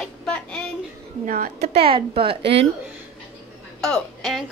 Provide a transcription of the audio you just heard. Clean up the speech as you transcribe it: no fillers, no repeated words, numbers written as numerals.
Like button, not the bad button. Oh, and